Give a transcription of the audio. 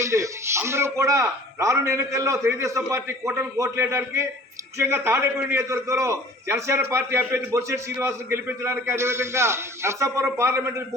అందరూ కూడా రానున్న ఎన్నికల్లో తెలుగుదేశం పార్టీ కూటమి ఓట్లేయడానికి, ముఖ్యంగా తాడేపల్లి నియోజకవర్గంలో జనసేన పార్టీ అభ్యర్థి బొలిశెట్టి శ్రీనివాసును గెలిపించడానికి, అదేవిధంగా నర్సాపురం పార్లమెంటు.